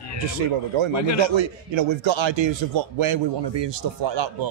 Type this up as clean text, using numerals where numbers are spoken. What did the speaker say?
Just see where we're going, man. We've got ideas of where we want to be and stuff like that, but.